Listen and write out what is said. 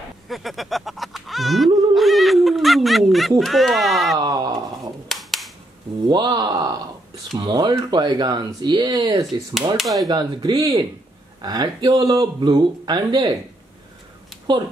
Wow! Wow! Small toy guns. Yes, small toy guns. Green and yellow, blue and red. For